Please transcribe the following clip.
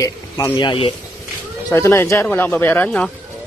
Ma'am Yaye. So ito na yun, sir. Wala akong babayaran, no?